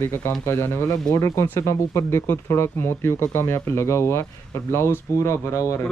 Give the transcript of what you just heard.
का काम काज आने वाला है। बॉर्डर कॉन्सेप्ट आप ऊपर देखो तो थोड़ा मोतियों का काम यहाँ पे लगा हुआ है और ब्लाउज पूरा भरा हुआ।